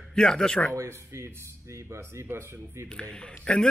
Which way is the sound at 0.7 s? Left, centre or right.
Right.